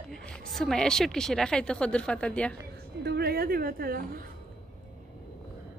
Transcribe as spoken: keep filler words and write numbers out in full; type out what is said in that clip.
সুমাইয়া শুটকি শিরা খাইতে কদুর পাতা দিয়া। দৌড়াইয়া দিবা তারা।